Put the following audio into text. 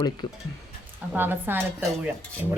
പൊളിക്കും. അപ്പൊ അവസാനത്തെ ഊഴം.